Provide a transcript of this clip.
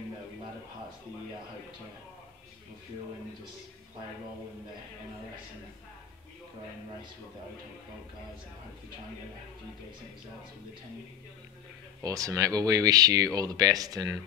In the latter parts of the year, I hope to fulfill and just play a role in the NRS and go and race with the OTOP Vault guys and hopefully try and get a few decent results with the team. Awesome, mate. Well, we wish you all the best and